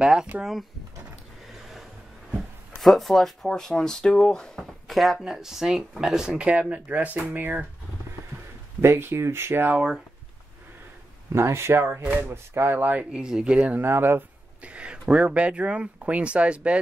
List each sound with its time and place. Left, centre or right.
0.0 s speech: centre
1.5 s a sound: centre
2.7 s speech: centre; by 7.5 s right
8.8 s speech: right
11.3 s speech: right
13.1 s speech: centre
13.7 s speech: right
14.6 s speech: centre